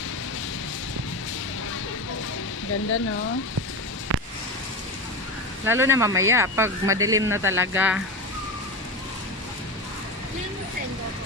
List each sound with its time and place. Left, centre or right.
2.7 s speech: left
4.1 s a sound: right
5.7 s speech: centre